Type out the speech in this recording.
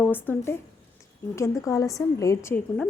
వస్తుంటే ఇంకెందుకు ఆలస్యం, లేట్ చేయకుండా.